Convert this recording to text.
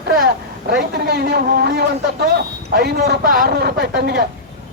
ರೈತರಿಗೆ ಉಳಿಯುವಂತದ್ದು 500 ರೂಪಾಯಿ, 600 ರೂಪಾಯಿ ಟನ್ನಿಗೆ.